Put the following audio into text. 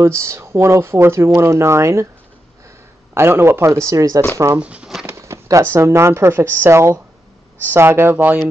104 through 109. I don't know what part of the series that's from. Got some Nonperfect Cell Saga Volume